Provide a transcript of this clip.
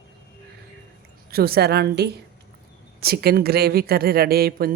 చూసారా అండి, chicken gravy curry ready అయిపోయింది.